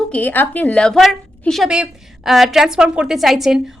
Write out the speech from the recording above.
আপনি লাভার হিসাবে ট্রান্সফর্ম করতে চাইছেন।